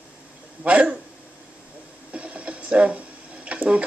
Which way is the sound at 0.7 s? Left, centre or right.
Right.